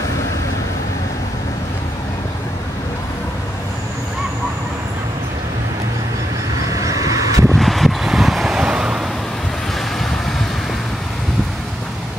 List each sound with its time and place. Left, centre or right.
6.7 s vehicle: right
7.5 s vehicle: centre